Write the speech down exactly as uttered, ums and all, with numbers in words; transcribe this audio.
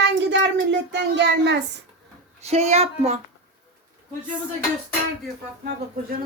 Gider milletten gelmez. Şey yapma. Kocamı da göster diyor Fatma abla. Kocanı.